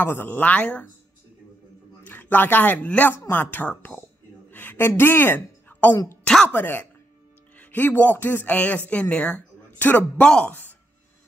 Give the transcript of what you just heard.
I was a liar. Like I had left my tarp pole. And then on top of that, he walked his ass in there to the boss.